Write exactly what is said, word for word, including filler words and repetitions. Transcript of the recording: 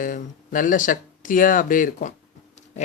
நல்ல சக்தியாக அப்படியே இருக்கும்.